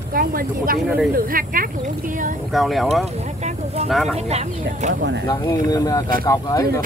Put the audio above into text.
Con mình chỉ bằng nửa hạt cát của con kia thôi. Cao lèo đó. Nửa hạt cát của con Ná nặng. Đẹp quá con này. Nặng cả cọc ấy.